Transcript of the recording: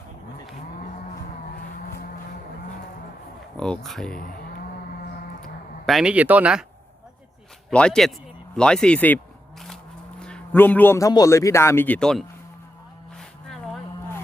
โอเค แปลงนี้กี่ต้นนะ107 140รวมๆทั้งหมดเลยพี่ดามีกี่ต้น 500